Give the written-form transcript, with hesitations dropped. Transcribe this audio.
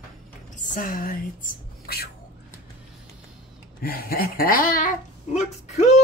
Sides. Looks cool.